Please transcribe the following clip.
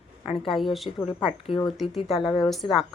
आणि काही अशी थोडी फाटकी होती, ती त्याला व्यवस्थित.